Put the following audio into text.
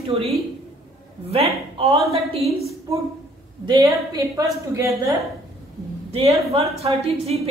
Story. When all the teams put their papers together, there were 33.